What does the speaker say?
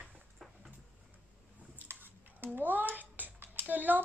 What? The